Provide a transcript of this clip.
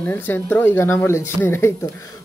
En el centro y ganamos la Incinerator.